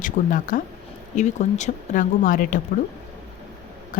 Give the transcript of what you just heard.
వేయించుకున్నాక ఇవి కొంచెం రంగు మారేటప్పుడు.